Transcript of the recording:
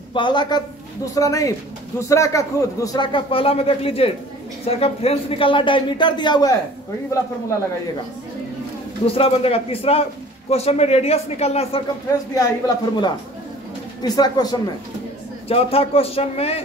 पहला का दूसरा नहीं, दूसरा का खुद, दूसरा का पहला में देख लीजिए, सरकमफ्रेंस निकालना, डायमीटर दिया हुआ है तो ये वाला फॉर्मूला लगाइएगा, दूसरा बन जाएगा। तीसरा क्वेश्चन में रेडियस निकालना, सरकमफ्रेंस दिया है, ये वाला फॉर्मूला तीसरा क्वेश्चन में। चौथा क्वेश्चन में।